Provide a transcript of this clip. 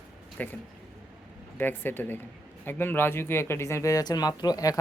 দেখেন ব্যাক সাইডটা দেখেন, একদম রাজকীয় একটা ডিজাইন পেয়ে যাচ্ছেন মাত্র।